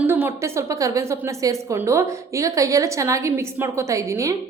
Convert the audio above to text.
ಒಂದು ಮೊಟ್ಟೆ, ಸ್ವಲ್ಪ ಕರ್ಬೇವಿನ ಸೊಪ್ಪನ್ನ ಸೇರಿಸ್ಕೊಂಡು ಈಗ ಕೈಯೆಲ್ಲ ಚೆನ್ನಾಗಿ ಮಿಕ್ಸ್ ಮಾಡ್ಕೋತಾ ಇದ್ದೀನಿ.